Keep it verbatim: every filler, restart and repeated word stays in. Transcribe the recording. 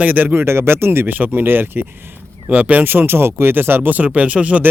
আপনাকে দেড় কোটি টাকা বেতন দিবে সব মিলে আর কি, পেনশন সহ, কুয়েতে চার বছরের পেনশন সহ।